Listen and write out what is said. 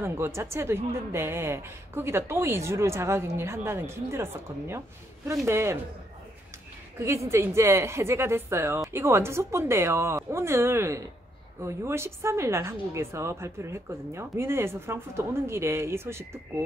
것 자체도 힘든데 거기다 또 2주를 자가격리를 한다는 게 힘들었었거든요. 그런데 그게 진짜 이제 해제가 됐어요. 이거 완전 속보인데요. 오늘 6월 13일 날 한국에서 발표를 했거든요. 뮌헨에서 프랑크푸르트 오는 길에 이 소식 듣고.